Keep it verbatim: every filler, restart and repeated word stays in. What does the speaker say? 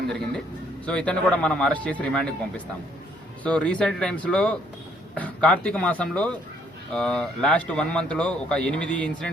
జరిగింది. సో ఇతన్ని కూడా మనం అరెస్ట్ చేసి రిమాండ్కి పంపిస్తాము. సో రీసెంట్ టైమ్స్లో కార్తీక మాసంలో లాస్ట్ వన్ మంత్లో ఒక ఎనిమిది ఇన్సిడెంట్స్.